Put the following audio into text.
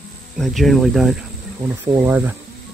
They generally don't want to fall over.